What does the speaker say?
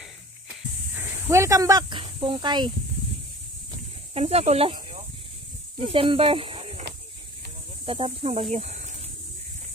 Welcome back, Pungkay. Kamusta ko last December? Patapos ng bagyo.